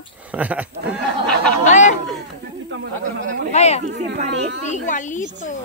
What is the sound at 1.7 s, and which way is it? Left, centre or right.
Speech, left.